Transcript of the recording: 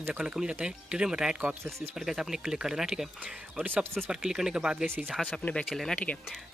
देखने को मिल जाता है ट्रिम राइट का ऑप्शन, इस पर गाइस आपने क्लिक कर देना, ठीक है। और इस ऑप्शन पर क्लिक करने के बाद गाइस यहाँ से अपने बैक चले लेना, ठीक है।